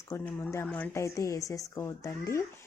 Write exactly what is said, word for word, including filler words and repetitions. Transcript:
కొన్ని ముందు అమౌంట్ అయితే వేసేసుకోవద్దండి.